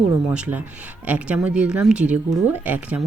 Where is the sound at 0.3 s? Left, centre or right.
Centre.